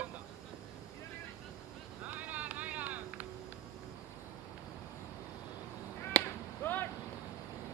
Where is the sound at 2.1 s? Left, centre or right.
Right.